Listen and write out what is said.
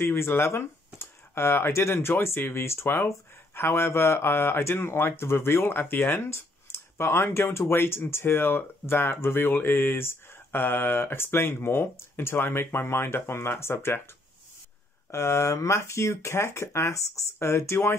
Series 11. I did enjoy Series 12. However, I didn't like the reveal at the end. But I'm going to wait until that reveal is explained more, until I make my mind up on that subject. Matthew Keck asks, do I